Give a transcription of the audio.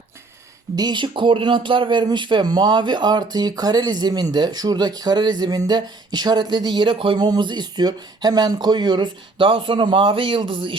Değişik koordinatlar vermiş ve mavi artıyı kareli zeminde, şuradaki kareli zeminde işaretlediği yere koymamızı istiyor. Hemen koyuyoruz. Daha sonra mavi yıldızı